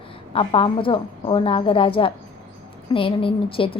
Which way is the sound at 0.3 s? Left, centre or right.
Left.